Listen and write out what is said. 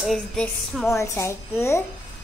Is this small cycle.